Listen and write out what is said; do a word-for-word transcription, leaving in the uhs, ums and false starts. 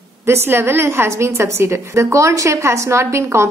This level has been subsided. The cone shape has not been completed.